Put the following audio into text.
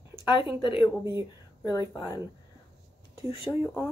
I think that it will be really fun to show you all.